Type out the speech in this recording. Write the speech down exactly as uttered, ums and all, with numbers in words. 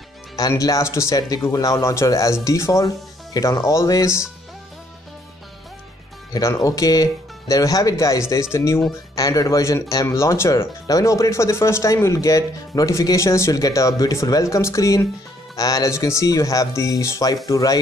And last, to set the Google Now launcher as default, hit on always, hit on okay. There you have it guys, there is the new Android version M launcher. Now when you open it for the first time, you'll get notifications, you'll get a beautiful welcome screen, and as you can see, you have the swipe to right.